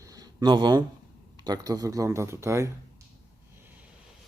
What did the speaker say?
Nową. Tak to wygląda tutaj.